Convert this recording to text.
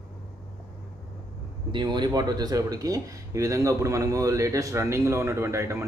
దీని ఓని పార్ట్ వచ్చేసేటప్పటికి ఈ విధంగా ఇప్పుడు మనము లేటెస్ట్ రన్నింగ్లో ఉన్నటువంటి ఐటమ్.